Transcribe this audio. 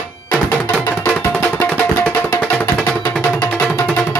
(no speech)